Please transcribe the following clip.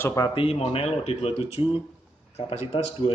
Pasopati Monel OD27 kapasitas